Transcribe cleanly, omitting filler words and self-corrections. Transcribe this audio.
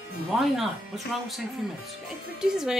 Why not? What's wrong with saying females? It reduces women.